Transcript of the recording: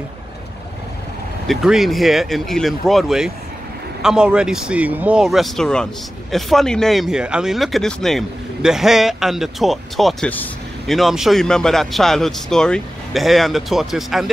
The green here in Ealing Broadway, I'm already seeing more restaurants. A funny name here. I mean, look at this name, The Hare and the Tortoise. You know, I'm sure you remember that childhood story, The Hare and the Tortoise. And